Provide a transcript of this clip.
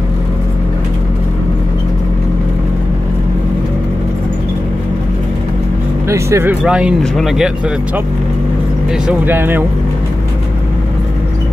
At least if it rains when I get to the top, it's all downhill.